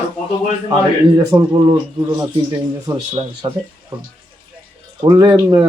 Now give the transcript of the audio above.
আর injection করলো, দুটো না তিনটে ইঞ্জেকশন সেলাইয়ের সাথে করলো। করলে।